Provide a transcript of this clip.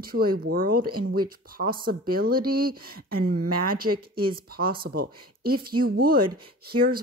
To a world in which possibility and magic is possible. If you would, here's